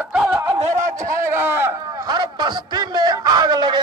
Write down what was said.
कल अंधेरा छाएगा, हर बस्ती में आग लगे।